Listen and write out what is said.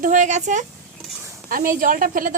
হয়ে গেছে, আমি এই জলটা ফেলে।